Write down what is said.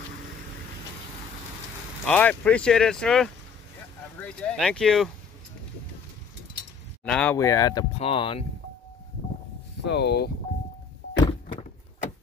All right, appreciate it, sir. Yeah, have a great day. Thank you. Now we're at the pond. So.